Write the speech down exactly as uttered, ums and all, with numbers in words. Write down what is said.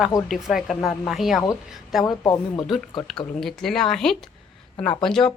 आहोत, deep fry करणार नाही आहोत, त्यामुळे पाव मी मधून कट करून घेतलेले आहेत. आणि आपण जेव्हा